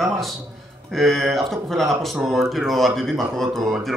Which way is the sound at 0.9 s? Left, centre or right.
Centre.